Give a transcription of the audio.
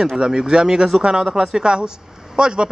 Amigos e amigas do canal da Classificarros. Hoje vou